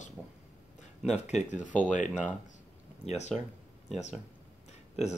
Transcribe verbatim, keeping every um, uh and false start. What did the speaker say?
Enough kick to the full eight knocks. Yes, sir. Yes, sir. This is.